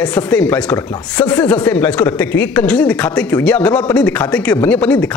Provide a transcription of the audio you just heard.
सस्ते एम्प्लॉइज को रखना। सस्ते सस्ते एम्प्लॉइज को रखते क्यों? ये कंजूसी दिखाते क्यों? ये अग्रवाल पनी दिखाते क्यों? बनिया पनी दिखाते।